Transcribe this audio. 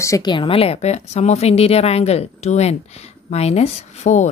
Check ചെയ്യണം അല്ലേ? അപ്പോൾ sum of interior angle 2n minus 4.